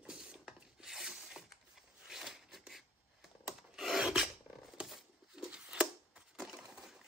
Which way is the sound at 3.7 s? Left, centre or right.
Centre.